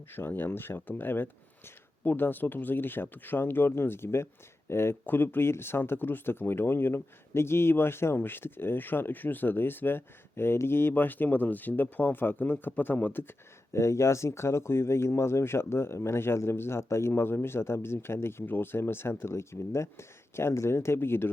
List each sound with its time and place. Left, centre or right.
0.1 s speech: left
13.7 s speech: left